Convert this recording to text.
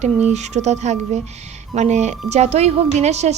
মিষ্টতা থাকবে। মানে যতই হোক দিনের শেষে।